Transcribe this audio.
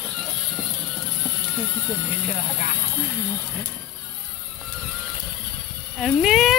မ့ၢ်